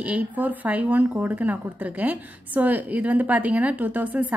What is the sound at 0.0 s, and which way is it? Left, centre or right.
A woman's voice, right.